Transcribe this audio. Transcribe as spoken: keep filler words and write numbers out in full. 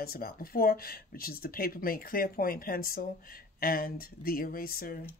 About before, which is the Papermate Clearpoint pencil and the eraser.